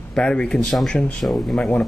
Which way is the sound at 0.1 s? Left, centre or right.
Centre.